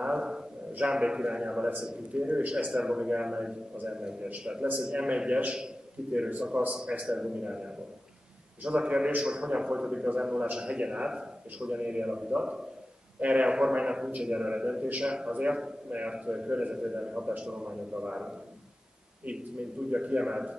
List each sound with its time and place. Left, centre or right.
0.0 s a sound: centre
0.7 s a man's voice: centre
19.9 s a man's voice: right